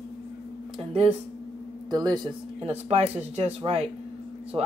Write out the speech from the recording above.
And this, delicious. And the spice is just right. So